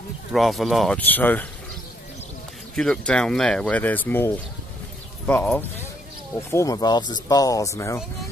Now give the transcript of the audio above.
Rather large. So if you look down there where there's more baths, or former baths, there's bars now.